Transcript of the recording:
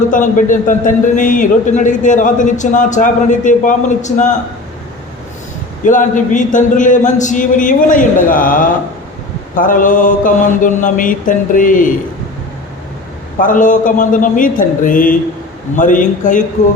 తన బిడ్డ తన తండ్రిని రొట్టెని అడిగితే రాతినిచ్చినా, చేపను అడిగితే పామునిచ్చినా, ఇలాంటి మీ తండ్రులే మంచి ఈవులు ఇవ్వనై ఉండగా పరలోకమందున్న మీ తండ్రి, పరలోకమందున్న మీ తండ్రి మరి ఇంకా ఎక్కువ.